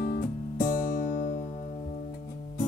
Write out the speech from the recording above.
(no speech)